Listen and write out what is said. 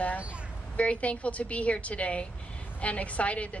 Very thankful to be here today and excited that.